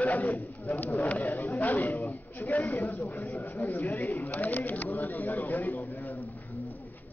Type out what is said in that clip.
كريم.